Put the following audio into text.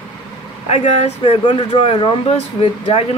Hi guys, we're going to draw a rhombus with diagonal.